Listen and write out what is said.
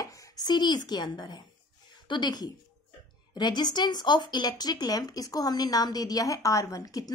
Series के अंदर है। तो देखिए, resistance of electric lamp, इसको हमने नाम दे दिया है R1। कितना?